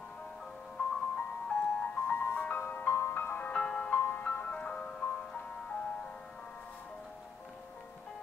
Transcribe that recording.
(no speech)